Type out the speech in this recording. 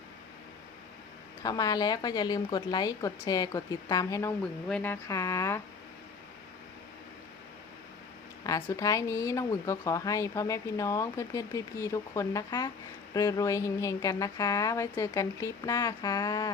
เข้ามาแล้วก็อย่าลืมกดไลค์ กดแชร์ กดติดตามให้น้องบึงด้วยนะคะ สุดท้ายนี้น้องบึงก็ขอให้พ่อแม่พี่น้องเพื่อนๆพี่ๆทุกคนนะคะรวยๆเฮงๆกันนะคะ ไว้เจอกันคลิปหน้าค่ะ